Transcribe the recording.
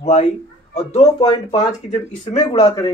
y, और 2.5 की जब इसमें गुणा करेंगे।